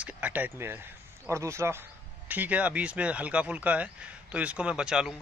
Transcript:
Attack में है। और दूसरा ठीक है, अभी इसमें हल्का फुल्का है तो इसको मैं बचा लूँगा।